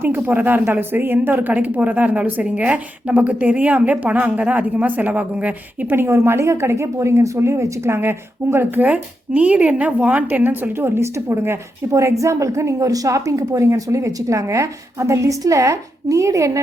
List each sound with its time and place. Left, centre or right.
0.0 s a woman's voice: right
6.0 s a woman's voice: right
8.8 s a woman's voice: right